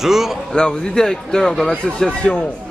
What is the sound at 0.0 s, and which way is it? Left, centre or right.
Speech, centre.